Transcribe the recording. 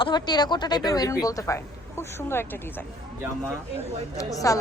অথবা টেরাকোটা টাইপের মেরুন বলতে পারেন। খুব সুন্দর একটা ডিজাইন। জামা।